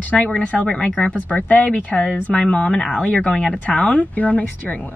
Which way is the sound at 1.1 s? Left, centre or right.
Left.